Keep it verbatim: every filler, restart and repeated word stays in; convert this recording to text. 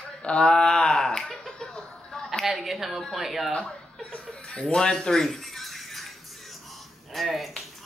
Ah. I had to give him a point, y'all. One three. All right.